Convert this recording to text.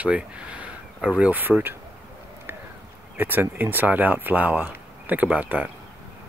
A real fruit. It's an inside-out flower. Think about that.